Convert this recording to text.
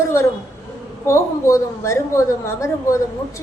ஒவ்வொருவரும் போகும்போதும் வரும்போதும் அமரும் போதும் மூச்சு.